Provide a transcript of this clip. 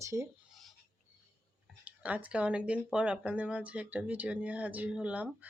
আজকে অনেকদিন পর আপনাদের মাঝে একটা ভিডিও নিয়ে হাজির হলাম।